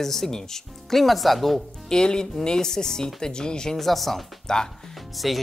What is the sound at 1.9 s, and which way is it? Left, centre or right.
Speech, left.